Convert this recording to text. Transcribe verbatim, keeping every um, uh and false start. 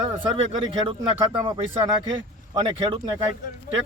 સર્વે કરી ખેડૂતના ખાતામાં પૈસા નાખે અને ખેડૂતને કાંઈક ટેકો.